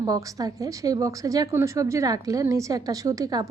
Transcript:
Box থাকে, সেই বক্সে যে কোনো সবজি রাখলে নিচে একটা সুতি কাপড়।